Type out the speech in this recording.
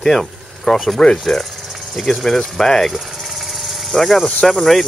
Tim across the bridge there. He gives me this bag. So I got a 7 or 8